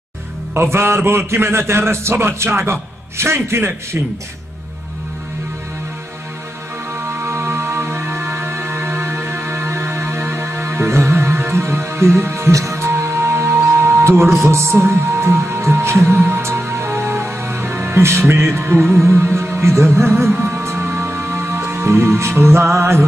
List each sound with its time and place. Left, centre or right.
0.6 s a man's voice: right
7.2 s music: right
12.5 s speech: right
12.9 s music: right
19.0 s a man's voice: right
20.8 s music: right
22.8 s a man's voice: right